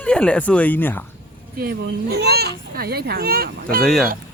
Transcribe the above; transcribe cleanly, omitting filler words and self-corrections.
လေးကလည်းအစွယ်ကြီးနဲ့ဟာ ကျေပုံကြီးနဲ့အဲ့ရိုက်ထားတော့မှာ တစိရ။